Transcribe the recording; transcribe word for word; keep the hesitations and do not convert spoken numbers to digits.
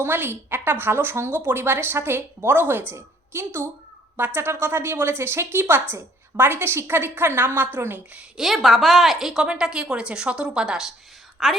Somali একটা ভালো সঙ্গ পরিবারের সাথে বড় হয়েছে, কিন্তু বাচ্চাটার কথা দিয়ে বলেছে সে কি পাচ্ছে, বাড়িতে শিক্ষা দীক্ষার নাম মাত্র নেই। এ বাবা, এই কমেন্টটা কে করেছে? শতরূপা দাস। আরে।